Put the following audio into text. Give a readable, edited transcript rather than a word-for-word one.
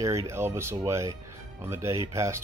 Carried Elvis away on the day he passed.